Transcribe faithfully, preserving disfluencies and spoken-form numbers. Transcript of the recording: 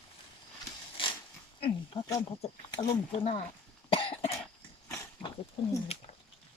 Phatsan phatsan alum tu na.